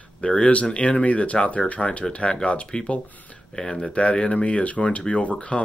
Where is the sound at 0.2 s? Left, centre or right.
Left.